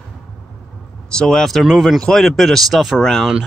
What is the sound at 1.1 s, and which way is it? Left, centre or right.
Speech, centre.